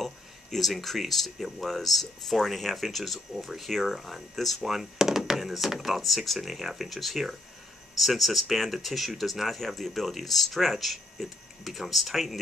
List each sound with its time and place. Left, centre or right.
0.0 s speech: centre